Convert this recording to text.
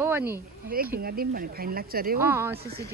हो अनि। अब एक ढुङ्गा दिउँ भने फाइन लाग्छ अरे हो। अँ, सिसिटिभी।